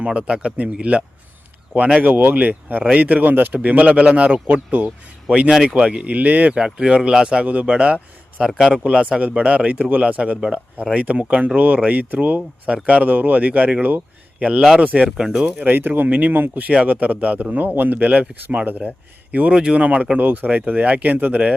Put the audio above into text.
ಮಾಡೋ ತಾಕತ್ತು ನಿಮಗಿಲ್ಲ. ಕೊನೆಗೆ ಹೋಗಲಿ, ರೈತರಿಗೆ ಒಂದಷ್ಟು ಬೆಂಬಲ ಬೆಲೆನಾರು ಕೊಟ್ಟು ವೈಜ್ಞಾನಿಕವಾಗಿ, ಇಲ್ಲಿ ಫ್ಯಾಕ್ಟ್ರಿಯವ್ರಿಗೆ ಲಾಸ್ ಆಗೋದು ಬೇಡ, ಸರ್ಕಾರಕ್ಕೂ ಲಾಸ್ ಆಗೋದು ಬೇಡ, ರೈತರಿಗೂ ಲಾಸ್ ಆಗೋದು ಬೇಡ. ರೈತ ಮುಖಂಡರು, ರೈತರು, ಸರ್ಕಾರದವರು, ಅಧಿಕಾರಿಗಳು ಎಲ್ಲರೂ ಸೇರ್ಕೊಂಡು ರೈತರಿಗೂ ಮಿನಿಮಮ್ ಖುಷಿ ಆಗೋ ಥರದ್ದಾದ್ರೂ ಒಂದು ಬೆಲೆ ಫಿಕ್ಸ್ ಮಾಡಿದ್ರೆ ಇವರು ಜೀವನ ಮಾಡ್ಕೊಂಡು ಹೋಗಿ ಸರಿ ಆಯ್ತದೆ. ಯಾಕೆ ಅಂತಂದರೆ.